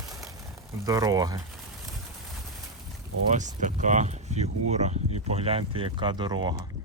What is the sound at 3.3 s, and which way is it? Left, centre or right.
Speech, right.